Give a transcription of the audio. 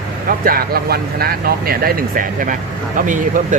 นอกจากรางวัลชนะน็อกเนี่ยได้100,000ใช่ไหมแล้วมีเพิ่มเติม